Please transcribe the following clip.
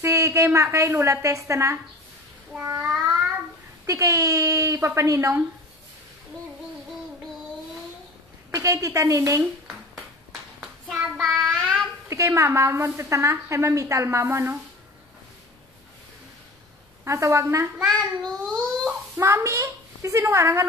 Si kay Lola Testa na. Love. Ti kay Papa Ninong. Bibi Bibi. Ti kay Tita Nining. Sabat. Ti kay Mama mo tita na. Kay Mamita Alma mo, no? Ano tawag na? Mami. Mami? Ti sino nga?